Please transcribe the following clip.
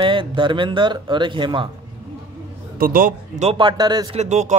है धर्मेंद्र और एक हेमा, तो दो दो पार्टनर है, इसके लिए दो।